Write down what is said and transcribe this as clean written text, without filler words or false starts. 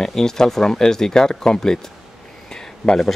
Install from SD card complete. Vale, pues.